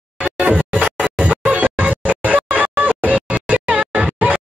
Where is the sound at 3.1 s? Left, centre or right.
Right.